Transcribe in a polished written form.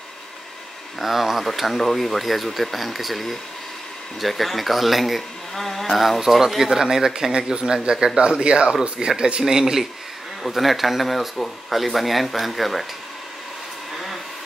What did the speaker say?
हाँ, वहाँ तो ठंड होगी, बढ़िया जूते पहन के चलिए, जैकेट निकाल लेंगे। हाँ, उस औरत की तरह नहीं रखेंगे कि उसने जैकेट डाल दिया और उसकी अटैची नहीं मिली, उतने ठंड में उसको खाली बनियान पहन कर बैठी।